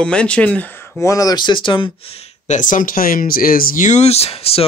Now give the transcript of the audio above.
I'll mention one other system that sometimes is used.